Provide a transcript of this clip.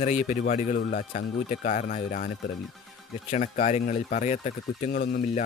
നിറയെ പരിപാടികളുള്ള ചങ്കൂറ്റക്കാരനായ ഒരു ആനപ്പിറവി. ലക്ഷണക്കാര്യങ്ങളിൽ പറയത്തക്ക കുറ്റങ്ങളൊന്നുമില്ല.